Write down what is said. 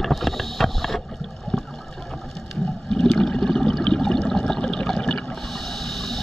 (no speech)